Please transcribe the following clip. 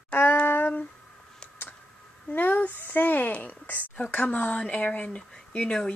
No thanks. Oh, come on, Erin. You know